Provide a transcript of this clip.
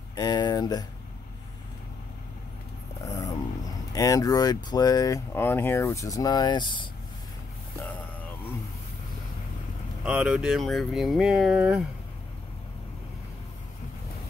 And Android Play on here, which is nice. Auto dim rearview mirror.